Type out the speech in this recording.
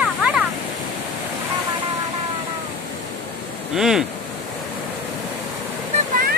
ம்.